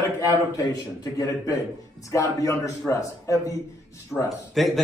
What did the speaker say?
Adaptation to get it big. It's got to be under stress, heavy stress.